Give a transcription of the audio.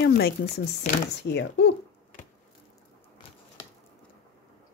I'm making some sense here. Ooh.